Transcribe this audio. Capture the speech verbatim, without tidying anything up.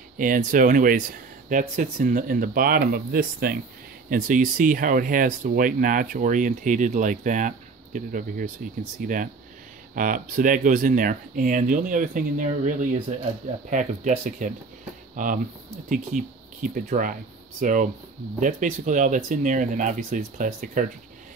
And so anyways, that sits in the, in the bottom of this thing. And so you see how it has the white notch orientated like that. Get it over here so you can see that. Uh, so that goes in there. And the only other thing in there really is a, a, a pack of desiccant um, to keep, keep it dry. So that's basically all that's in there. And then obviously it's plastic cartridge.